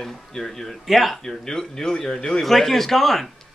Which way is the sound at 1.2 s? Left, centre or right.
Centre.